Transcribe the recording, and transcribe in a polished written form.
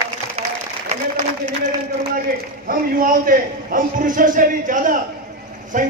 और मैं तुमसे निवेदन करूंगा कि हम युवाओं से, हम पुरुषों से भी ज्यादा।